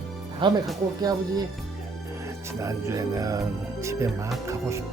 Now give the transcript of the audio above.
다음에 갖고 올게요, 아버지. 지난주에는 집에 막 가고.